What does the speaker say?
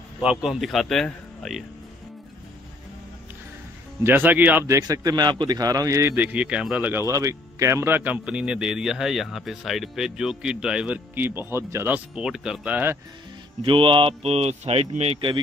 तो आपको हम दिखाते हैं, आइए। जैसा कि आप देख सकते हैं, मैं आपको दिखा रहा हूँ, ये देखिए कैमरा लगा हुआ है। अभी कैमरा कंपनी ने दे दिया है यहाँ पे साइड पे, जो कि ड्राइवर की बहुत ज़्यादा सपोर्ट करता है। जो आप साइड में कभी।